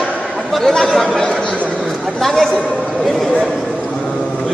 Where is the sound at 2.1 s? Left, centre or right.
Centre.